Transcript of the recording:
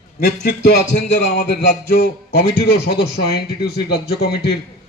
নেতৃত্ব আছেন, যারা আমাদের রাজ্য কমিটিরও সদস্য, আইএনটিটিইউসির রাজ্য কমিটির।